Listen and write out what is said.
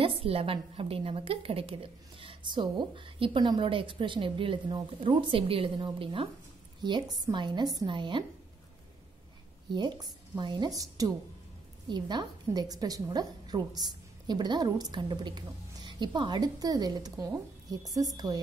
11 அப்படின்னு நமக்கு கிடைக்கிது. ஸோ இப்போ நம்மளோட எக்ஸ்பிரஷன் எப்படி எழுதணும், ரூட்ஸ் எப்படி எழுதணும் அப்படின்னா x minus 9 x minus 2, இதுதான் இந்த எக்ஸ்பிரஷனோட ரூட்ஸ். இப்படி தான் ரூட்ஸ் கண்டுபிடிக்கணும். இப்போ அடுத்தது எழுத்துக்குவோம். X square.